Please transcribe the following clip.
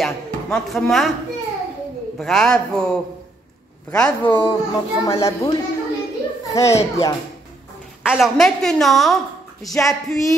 Montre-moi. Bravo. Bravo. Montre-moi la boule. Très bien. Alors maintenant, j'appuie.